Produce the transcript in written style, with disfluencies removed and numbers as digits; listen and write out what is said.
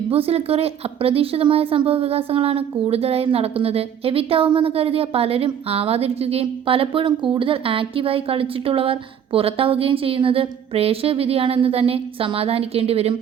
Big ബോസിൽ കുറെ അപ്രതീക്ഷിതമായ സംഭവ വികാസങ്ങളാണ് കൂടുതലായും നടക്കുന്നത്. എവിക്റ്റ് ആവുമെന്ന് കരുതിയ പലരും ആവാതിരിക്കുകയും പലപ്പോഴും കൂടുതൽ ആക്റ്റീവായി കളിച്ചിട്ടുള്ളവർ പുറത്താവുകയും ചെയ്യുന്നത് പ്രേക്ഷക വിധിയാണെന്ന് തന്നെ സമാധാനിക്കേണ്ടി വരും.